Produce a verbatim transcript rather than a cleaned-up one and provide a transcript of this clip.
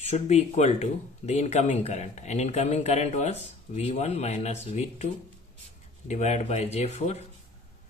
Should be equal to the incoming current, and incoming current was V one minus V two divided by J four.